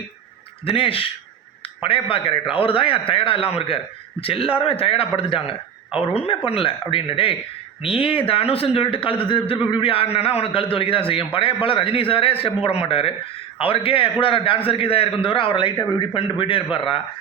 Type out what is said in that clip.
Dinesh Padayappa character, அவர் தான் ஏன் டயர்டாக இல்லாமல் இருக்கார். மிச்சம் எல்லாருமே டயர்டாக படுத்துட்டாங்க, அவர் உண்மை பண்ணல அப்படின்னு. டேய் நீ தனுஷுன்னு சொல்லிட்டு கழுத்து திருப்பி திருப்பி இப்படி இப்படி ஆடினா உனக்கு கழுத்து வலிக்க தான் செய்யும். படையப்பால ரஜினி சாரே ஸ்டெப் போட மாட்டார், அவருக்கே கூட டான்ஸருக்கு இதாக இருக்கும் தவிர அவர் லைட்டாக இப்படி இப்படி பண்ணிட்டு போயிட்டே இருப்பார்ரா.